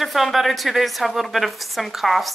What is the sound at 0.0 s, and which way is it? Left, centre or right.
Speech, centre.